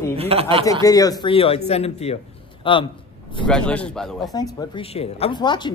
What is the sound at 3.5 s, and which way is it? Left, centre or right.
Speech, centre.